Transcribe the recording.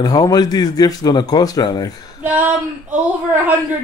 And how much these gifts gonna cost, Ranak? Over $100.